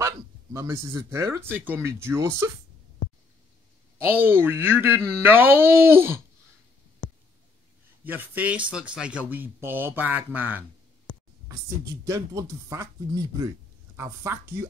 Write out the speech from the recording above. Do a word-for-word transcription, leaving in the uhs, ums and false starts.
Man. My missus's parents, they call me Joseph. Oh, you didn't know? Your face looks like a wee ball bag, man. I said you don't want to fuck with me, bro. I'll fuck you.